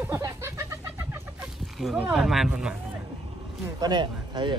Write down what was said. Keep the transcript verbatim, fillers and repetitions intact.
Phân màn phân màn. Con này thấy.